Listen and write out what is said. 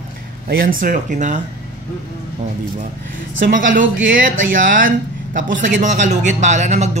Ayan sir, okay na? Oh, di ba? So mga kalugit, ayan. Tapos na gid mga kalugit, bahala na mag.